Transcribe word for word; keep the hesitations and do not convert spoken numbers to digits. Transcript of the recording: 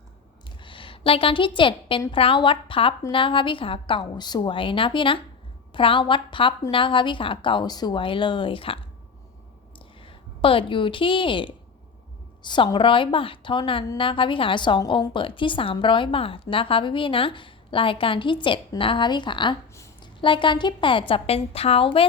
รายการที่เจ็ดเป็นพระวัดพับนะคะพี่ขาเก่าสวยนะพี่นะ พระวัดพับนะคะพี่ขาเก่าสวยเลยค่ะ เปิดอยู่ที่ สองร้อย บาทเท่านั้นนะคะพี่ขาสององค์เปิดที่ สามร้อย บาทนะคะพี่ๆนะ รายการที่เจ็ดนะคะพี่ขา รายการที่แปดจะเป็นท้าวเว